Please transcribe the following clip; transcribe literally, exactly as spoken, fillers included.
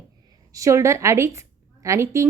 Shoulder अडीच आणि तीन.